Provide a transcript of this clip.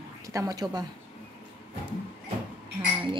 Kita mau coba. Nah,